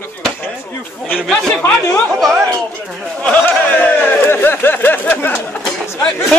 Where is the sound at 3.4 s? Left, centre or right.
Left.